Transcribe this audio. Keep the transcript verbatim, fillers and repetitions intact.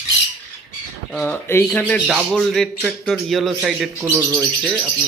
এইখানে double red factor yellow sided conure রয়েছে। আপনারা।